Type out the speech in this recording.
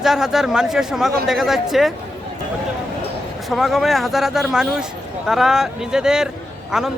হাজার হাজার মানুষের সমাগম দেখা যাচ্ছে। সমাগমে হাজার হাজার মানুষ তারা নিজেদের আনন্দ।